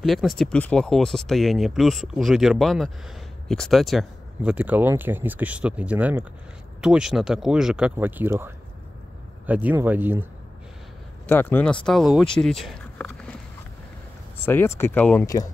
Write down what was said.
Комплектности плюс плохого состояния, плюс уже дербана. И, кстати, в этой колонке низкочастотный динамик точно такой же, как в Акирах. Один в один. Так, ну и настала очередь советской колонки.